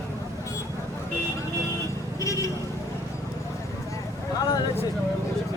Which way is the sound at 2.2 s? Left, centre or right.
Left.